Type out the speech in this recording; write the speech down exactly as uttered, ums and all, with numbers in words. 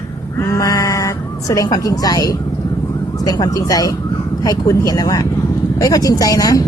มาแสดงความจริงใจ แสดงความจริงใจ ให้คุณเห็นนะว่าเฮ้ยเขาจริงใจนะ